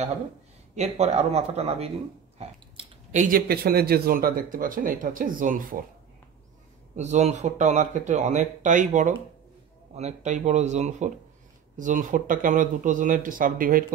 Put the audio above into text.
হবে। এরপরে আরও মাথাটা নামিয়ে দিন। হ্যাঁ, এই যে পেছনের যে জোনটা দেখতে পাচ্ছেন, এটা হচ্ছে জোন 4। জোন 4টা ওনার ক্ষেত্রে অনেকটাই বড়, অনেকটাই বড় জোন 4। জোন 4টাকে আমরা দুটো জোনে সাব ডিভাইড।